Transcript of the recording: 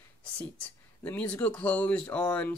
Seat. The musical closed on